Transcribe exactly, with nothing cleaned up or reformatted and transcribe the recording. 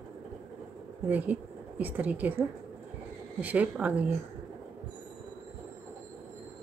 देखिए इस तरीके से ये शेप आ गई है।